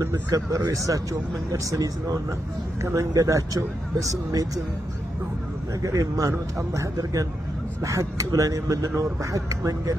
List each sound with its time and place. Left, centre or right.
0.1 s speech: right
5.8 s speech: right